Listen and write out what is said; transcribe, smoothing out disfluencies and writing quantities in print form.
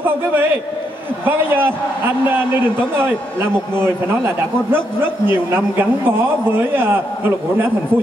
Không quý vị? Và bây giờ anh Lê Đình Tuấn ơi, là một người phải nói là đã có rất rất nhiều năm gắn bó với câu lạc bộ bóng đá Thành phố.